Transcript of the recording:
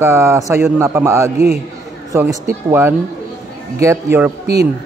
Sayon na pamaagi. So ang step 1, get your PIN.